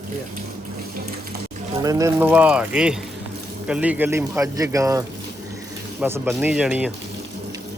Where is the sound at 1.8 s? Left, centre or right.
Centre.